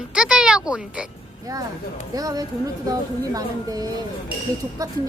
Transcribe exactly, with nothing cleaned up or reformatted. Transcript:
뜯으려고 온 듯. 야, 내가 왜 돈을 뜯어? 돈이 많은데. 걔 족같은.